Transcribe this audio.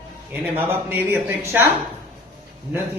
એને મા બાપને એવી અપેક્ષા નથી.